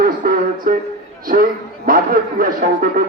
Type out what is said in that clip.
হয়েছে সেই মাঠের ক্রীড়া সংগঠন।